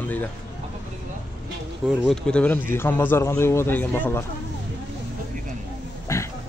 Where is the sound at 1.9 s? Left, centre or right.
Centre.